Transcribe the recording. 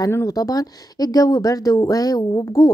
وطبعا الجو برد وبجوع.